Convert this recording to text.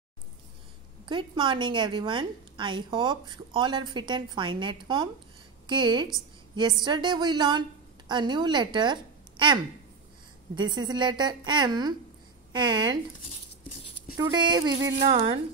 Good morning everyone. I hope you all are fit and fine at home. Kids, yesterday we learned a new letter M. This is letter M, and today we will learn